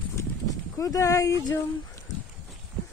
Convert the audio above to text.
Куда идем?